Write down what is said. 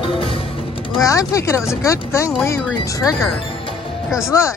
Well, I'm thinking it was a good thing we re-triggered. Because look,